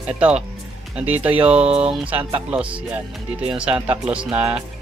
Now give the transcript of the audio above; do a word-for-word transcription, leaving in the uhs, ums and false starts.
Ito, nandito yung Santa Claus. Yan, nandito yung Santa Claus na.